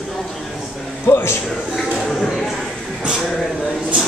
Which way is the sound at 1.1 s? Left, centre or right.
Left.